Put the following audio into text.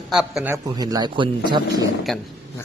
Up กันนะผมเห็นหลายคนชอบเขียนกันนะ